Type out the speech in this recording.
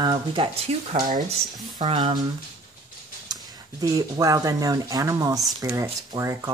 We got two cards from the Wild Unknown Animal Spirits Oracle.